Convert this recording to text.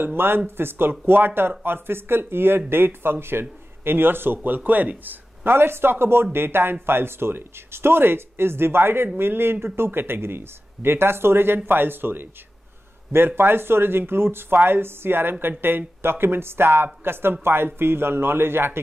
Month, fiscal quarter, or fiscal year date function in your SOQL queries. Now let's talk about data and file storage. Storage is divided mainly into two categories, data storage and file storage, where file storage includes files, CRM content, documents tab, custom file field on knowledge article.